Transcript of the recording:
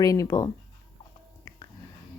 নিব।